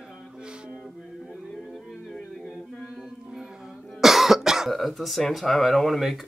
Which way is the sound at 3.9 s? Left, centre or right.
Centre.